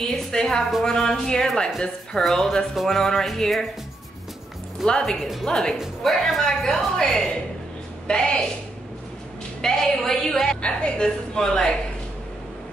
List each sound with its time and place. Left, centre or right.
0.0 s a woman's voice: centre
4.8 s a woman's voice: centre
8.1 s a woman's voice: centre
9.6 s a woman's voice: centre
10.6 s a woman's voice: left
11.3 s a woman's voice: centre